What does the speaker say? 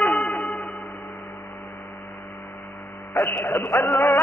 أشهد أن.